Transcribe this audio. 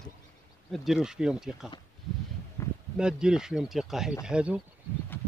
ما ديروش فيهم ثقة، ما ديروش فيهم ثقة، حيت هادو.